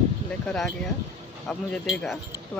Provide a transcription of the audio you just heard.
लेकर आ गया, अब मुझे देगा। तो।